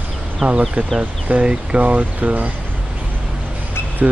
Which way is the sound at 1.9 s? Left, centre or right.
Right.